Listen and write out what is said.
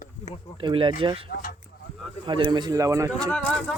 টেবিলাইজার হাজারের মেশিন লাগানো হচ্ছে।